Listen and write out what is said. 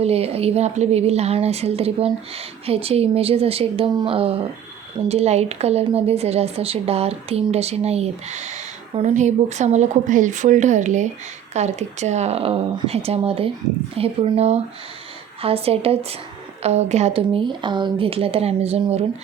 Even आपले baby लहान असेल तरी पण ह्याचे इमेजेस असे एकदम म्हणजे लाईट कलरमध्येच आहे, जास्त असे डार्क थीम्ड असे नाही आहेत. म्हणून हे बुक्स आम्हाला खूप हेल्पफुल ठरले कार्तिकच्या ह्याच्यामध्ये. हे पूर्ण हा सेटच घ्या तुम्ही घेतला तर ॲमेझॉनवरून.